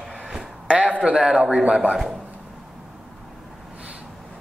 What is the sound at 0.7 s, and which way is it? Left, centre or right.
A man's voice, right.